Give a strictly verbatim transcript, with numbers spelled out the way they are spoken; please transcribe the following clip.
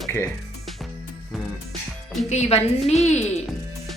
Okay. ఇంకా ఇవన్నీ.